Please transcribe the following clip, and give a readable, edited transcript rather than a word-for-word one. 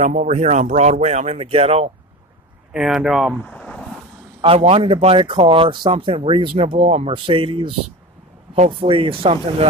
I'm over here on Broadway. I'm in the ghetto. And I wanted to buy a car, something reasonable, a Mercedes, hopefully something that